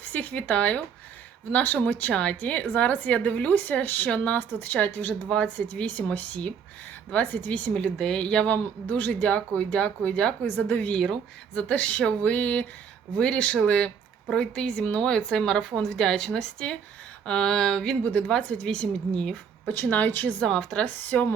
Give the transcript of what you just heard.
Всіх вітаю в нашому чаті. Зараз я дивлюся, що нас тут в чаті вже 28 осіб, 28 людей. Я вам дуже дякую, дякую, дякую за довіру, за те, що ви вирішили пройти зі мною цей марафон вдячності. Він буде 28 днів, починаючи завтра з 7.